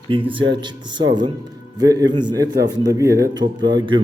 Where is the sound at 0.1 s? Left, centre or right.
Right.